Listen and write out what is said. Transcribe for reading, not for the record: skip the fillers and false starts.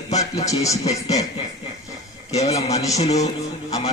ఏర్పాట్లు చేసి పెట్టాడు. కేవలం మనుషులు.